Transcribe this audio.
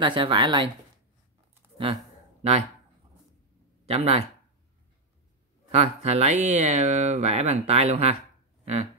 Ta sẽ vẽ lên. Đây, chấm đây. Thôi thầy lấy vẽ bằng tay luôn ha.